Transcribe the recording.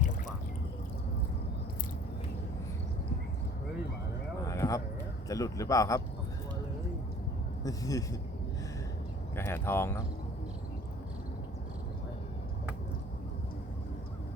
เฮ้ยมาแล้ว มาแล้วครับ จะหลุดหรือเปล่าครับ สองตัวเลย กระแหทองครับ